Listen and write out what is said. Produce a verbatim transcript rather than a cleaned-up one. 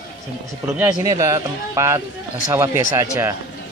Sebelumnya sini adalah tempat sawah biasa aja.